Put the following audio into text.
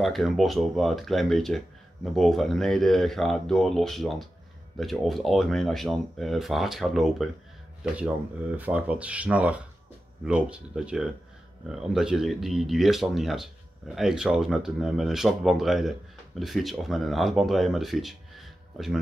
Vaak in een bos loopt waar het een klein beetje naar boven en naar beneden gaat door het losse zand. Dat je over het algemeen, als je dan verhard gaat lopen, dat je dan vaak wat sneller loopt. Omdat je die weerstand niet hebt. Eigenlijk zelfs met een slappe band rijden met de fiets of met een harde band rijden met de fiets. Als je met